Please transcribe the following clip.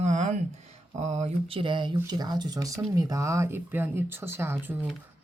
육질이 아주 좋습니다. 잎변, 잎초세 아주